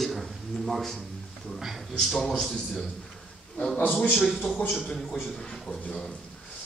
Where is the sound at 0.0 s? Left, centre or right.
Centre.